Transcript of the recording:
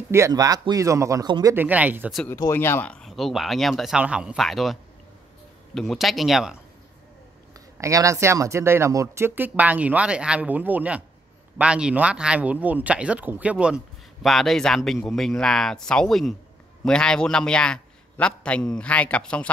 Điện và ắc quy rồi mà còn không biết đến cái này thì thật sự thôi anh em ạ. Tôi bảo anh em tại sao nó hỏng cũng phải thôi. Đừng có trách anh em ạ. Anh em đang xem ở trên đây là một chiếc kích 3000W hệ 24V nhá. 3000W 24V chạy rất khủng khiếp luôn. Và đây dàn bình của mình là 6 bình 12V 50A lắp thành hai cặp song song.